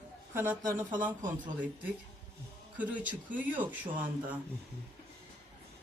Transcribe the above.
Kanatlarını falan kontrol ettik. Kırığı çıkığı yok şu anda.